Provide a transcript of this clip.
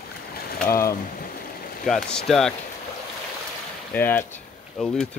Got stuck at Eleuthera.